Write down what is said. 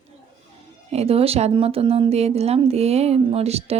এই দেখো স্বাদ মতো নুন দিয়ে দিলাম, দিয়ে মরিচটা।